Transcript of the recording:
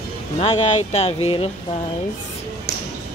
Margaritaville, guys.